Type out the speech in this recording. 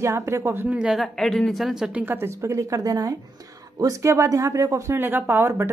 यहाँ पर एक ऑप्शन मिल जाएगा एडिशनल सेटिंग का, तो इस पर क्लिक कर देना है। उसके बाद यहाँ पर एक ऑप्शन मिलेगा पावर बटन।